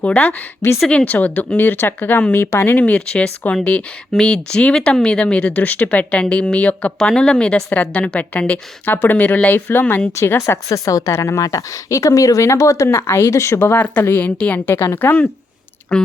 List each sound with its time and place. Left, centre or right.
0.0 s speech: left
10.2 s speech: left
14.0 s speech: left
14.6 s speech: left